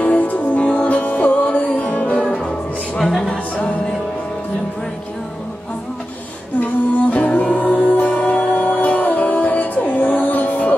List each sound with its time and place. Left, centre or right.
0.0 s music: left
3.0 s music: centre
3.3 s music: left
6.6 s music: left